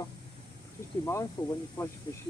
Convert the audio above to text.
Just be mindful when you flesh fish.